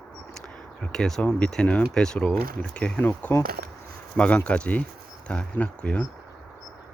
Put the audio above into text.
이렇게 해서 밑에는 배수로 이렇게 해놓고 마감까지 다 해놨고요.